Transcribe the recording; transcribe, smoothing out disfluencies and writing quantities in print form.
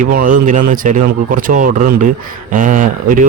പോണത് എന്തിനാന്ന് വെച്ചാൽ നമുക്ക് കുറച്ച് ഓർഡർ ഉണ്ട്. ഒരു